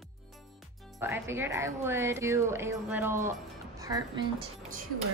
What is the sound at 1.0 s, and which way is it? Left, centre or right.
A woman's voice, centre.